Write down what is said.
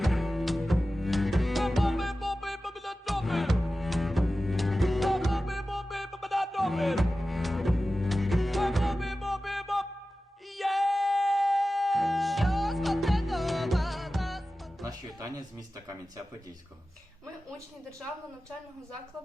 Наші вітання з міста Кам'янця-Подільського. Ми учні державного навчального закладу.